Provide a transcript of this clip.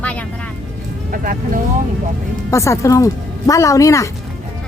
บ้านยางตลาด ปราสาทพนมบอกไป ปราสาทพนมบ้านเรานี่นะ